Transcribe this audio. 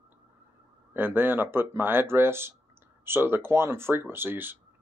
And then I put my address. So the quantum frequencies.